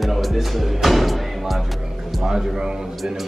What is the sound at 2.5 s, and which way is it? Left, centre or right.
Speech, right.